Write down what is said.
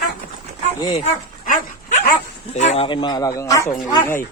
Yeah. Ito yung aking mga alagang aso, ang ingay.